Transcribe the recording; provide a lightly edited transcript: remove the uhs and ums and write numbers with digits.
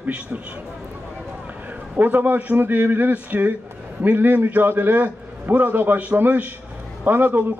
Etmiştir. O zaman şunu diyebiliriz ki milli mücadele burada başlamış, Anadolu.